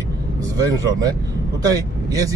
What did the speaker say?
zwężone. Tutaj jest.